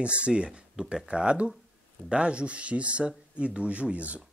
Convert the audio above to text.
Ser do pecado, da justiça e do juízo.